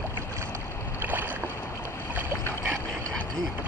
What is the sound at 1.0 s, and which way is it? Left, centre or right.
Boat, right.